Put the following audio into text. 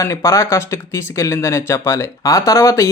పరాకాష్ఠకు తీసుకెళ్లిందనే చెప్పాలి. ఆ తర్వాత